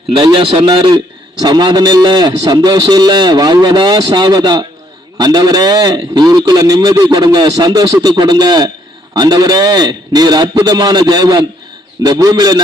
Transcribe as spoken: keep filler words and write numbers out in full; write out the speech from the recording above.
இந்த ஐயா சொன்னாரு, சமாதானம் இல்ல, சந்தோஷம் இல்ல, வாழ்வதா சாவதா. ஆண்டவரே, இவருக்குள்ள நிம்மதி கொடுங்க, சந்தோஷத்தை கொடுங்க. ஆண்டவரே, நீர் அற்புதமான தேவன். இந்த பூமியில.